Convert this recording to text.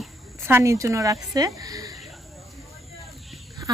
সানির জন্য রাখছে।